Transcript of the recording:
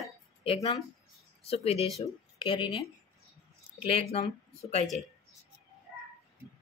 એકદમ સૂકવી દઈશું કેરીને, એટલે એકદમ સુકાઈ જાય.